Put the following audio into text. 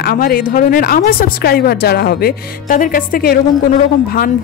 আমার এ ধরনের আমার সাবস্ক্রাইবার যারা হবে তাদের কাছ থেকে এরকম কোনো রকম ভান।